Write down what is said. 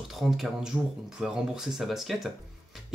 30-40 jours, on pouvait rembourser sa basket.